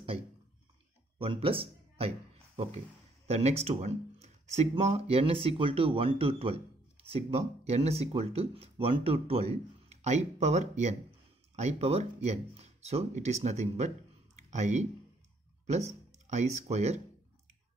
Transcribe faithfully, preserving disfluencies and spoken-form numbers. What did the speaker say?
I, one plus I. Okay, the next one, sigma n is equal to one to twelve, sigma n is equal to one to twelve, I power n, I power n. So it is nothing but I plus I square.